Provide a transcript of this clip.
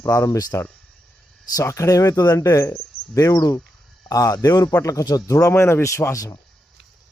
ప్రారంభిస్తాడు. సో అక్కడ ఏమవుతుందంటే దేవుడు ఆ దేవుని పట్ల కొంచెం దృఢమైన విశ్వాసం.